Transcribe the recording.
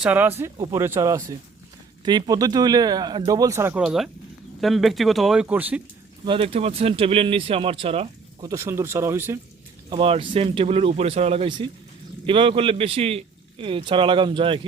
চারা আছে, উপরে চারা আছে। তো এই পদ্ধতি হইলে ডবল চারা করা যায়। তো আমি ব্যক্তিগতভাবেই করছি। আপনারা দেখতে পাচ্ছেন টেবিলের নিচে আমার চারা কত সুন্দর চারা হয়েছে, আবার সেম টেবিলের উপরে চারা লাগাইছি। এভাবে করলে বেশি চারা লাগানো যায় আর কি।